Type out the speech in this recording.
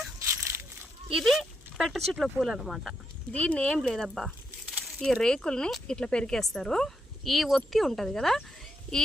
ఇది పెట్ట చెట్ల పూలు అనమాట. దీన్ని ఏం లేదబ్బా, ఈ రేకుల్ని ఇట్లా పెరికేస్తారు. ఈ ఒత్తి ఉంటుంది కదా, ఈ